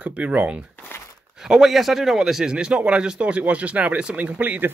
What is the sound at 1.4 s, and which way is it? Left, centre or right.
A man's voice, centre.